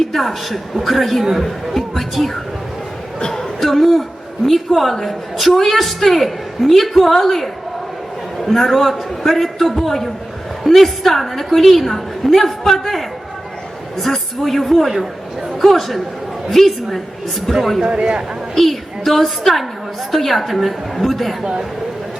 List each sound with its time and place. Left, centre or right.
0.0 s a woman's voice: centre
3.2 s speech: left
3.6 s a woman's voice: centre
14.0 s a woman's voice: centre
17.9 s speech: right
18.5 s a woman's voice: centre